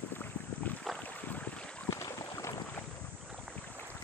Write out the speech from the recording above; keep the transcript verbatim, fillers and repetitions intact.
(no speech)